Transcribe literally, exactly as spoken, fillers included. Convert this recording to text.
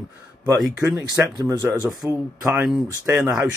But he couldn't accept him as a, as a full-time stay-in-the-house.